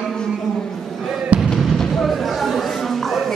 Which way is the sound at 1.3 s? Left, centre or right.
Right.